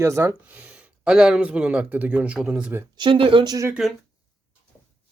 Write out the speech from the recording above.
Yazan alarmımız bulunmaktadır görmüş olduğunuz gibi. Şimdi önceki gün.